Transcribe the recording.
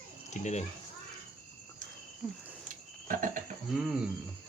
กินได้เลย